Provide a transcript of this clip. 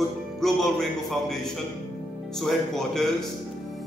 Global Rainbow Foundation, so headquarters.